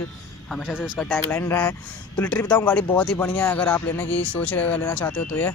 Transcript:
हमेशा से उसका टैगलाइन रहा है। तो लिटरली बताऊँ गाड़ी बहुत ही बढ़िया है, अगर आप लेने की सोच रहे हो या लेना चाहते हो तो ये।